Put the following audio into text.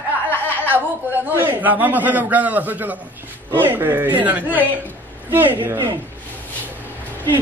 La busco de noche. La mamá sale a buscar a las 8 de la noche. Ok. Sí.